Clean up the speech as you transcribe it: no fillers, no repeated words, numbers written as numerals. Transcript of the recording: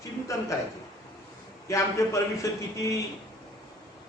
चिंतन करायचे की आमचे परमेश्वर किती.